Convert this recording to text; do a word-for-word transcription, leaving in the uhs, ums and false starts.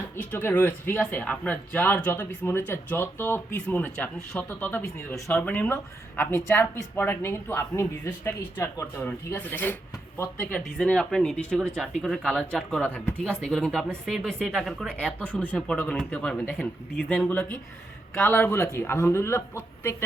স্টকে রয়েছে, ঠিক আছে? আপনার যার যত পিস মনে হচ্ছে, যত পিস মনে হচ্ছে, আপনি শত তত পিস নিতে পারবেন। সর্বনিম্ন আপনি চার পিস প্রোডাক্ট নিয়ে কিন্তু আপনি বিজনেসটাকে স্টার্ট করতে পারবেন, ঠিক আছে? দেখেন, প্রত্যেকটা ডিজাইনের আপনার নির্দিষ্ট করে চারটি করে কালার চার্ট করা থাকবে, ঠিক আছে? এগুলো কিন্তু আপনি set by set আকার করে এত সুন্দর সুন্দর প্রোডাক্টগুলো নিতে পারবেন। দেখেন ডিজাইনগুলো কি, কালারগুলো কি, আলহামদুলিল্লাহ প্রত্যেকটা।